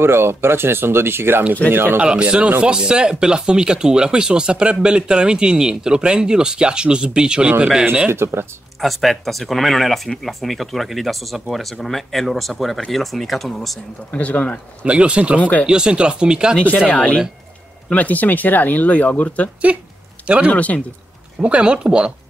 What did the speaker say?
Euro, però ce ne sono 12 grammi, quindi no, non conviene. Allora, Se non fosse per l'affumicatura, questo non saprebbe letteralmente di niente. Lo prendi, lo schiacci, lo sbricioli per bene. C'è scritto il prezzo. Aspetta, secondo me non è la affumicatura che gli dà sto sapore, secondo me è il loro sapore, perché io l'affumicato non lo sento. Anche secondo me. No, io lo sento, Comunque, io sento l'affumicato nei del cereali, salmone. Lo metti insieme ai cereali nello yogurt. Sì, e va giù. Non lo senti. Comunque è molto buono.